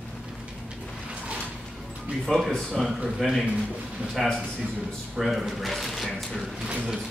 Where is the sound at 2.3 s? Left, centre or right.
Centre.